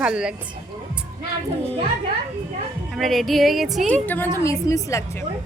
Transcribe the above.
ভালো লাগছে। আমরা রেডি হয়ে গেছি। মনে হচ্ছে মিস মিস লাগছে।